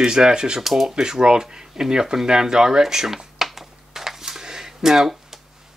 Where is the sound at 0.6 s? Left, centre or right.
Centre.